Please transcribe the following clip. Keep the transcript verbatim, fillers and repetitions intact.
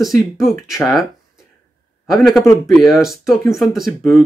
Book chat, having a couple of beers, talking fantasy books.